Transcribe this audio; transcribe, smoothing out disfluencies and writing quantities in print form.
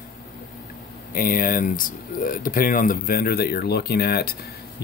And depending on the vendor that you're looking at,